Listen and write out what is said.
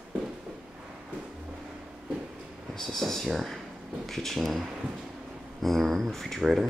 This is your kitchen main room, refrigerator.